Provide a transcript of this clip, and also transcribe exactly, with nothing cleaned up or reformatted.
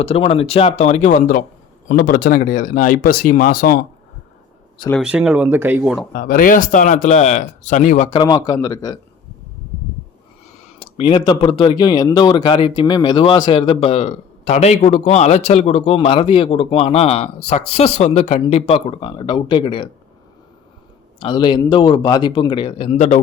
திருமண நிச்சயார்த்தம் வரைக்கும் வந்துடும், ஒன்றும் பிரச்சனை கிடையாது. நான் ஐப்பசி மாதம் சில விஷயங்கள் வந்து கைகூடும். விரயஸ்தானத்தில் சனி வக்கரமாக உட்காந்துருக்கு. மீனத்தை பொறுத்த வரைக்கும் எந்த ஒரு காரியத்தையுமே மெதுவாக செய்கிறது இப்போ தடை கொடுக்கும், அலைச்சல் கொடுக்கும், மறதியை கொடுக்கும். ஆனால் சக்ஸஸ் வந்து கண்டிப்பாக கொடுக்கும், அதில் டவுட்டே கிடையாது. அதில் எந்த ஒரு பாதிப்பும் கிடையாது, எந்த டவுட்.